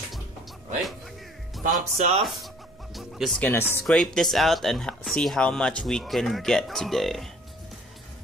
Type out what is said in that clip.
Right? Pumps off. Just gonna scrape this out and see how much we can get today.